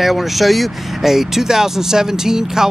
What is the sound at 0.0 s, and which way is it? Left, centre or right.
Speech, centre.